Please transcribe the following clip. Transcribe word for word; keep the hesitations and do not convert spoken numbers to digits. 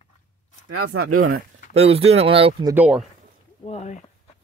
Now it's not doing it, but it was doing it when I opened the door. Why?